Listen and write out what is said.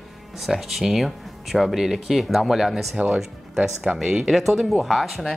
Certinho. Deixa eu abrir ele aqui. Dá uma olhada nesse relógio da Scamei. Ele é todo em borracha, né?